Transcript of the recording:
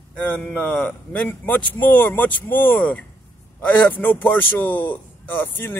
And much more, much more. I have no partial feeling.